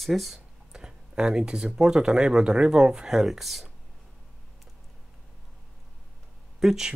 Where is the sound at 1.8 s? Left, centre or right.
Centre.